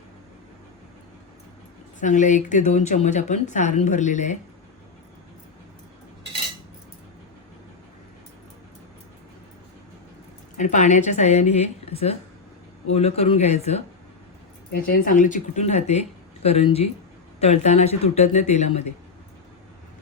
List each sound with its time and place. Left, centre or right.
2.0 s a woman's voice: left
10.6 s a woman's voice: left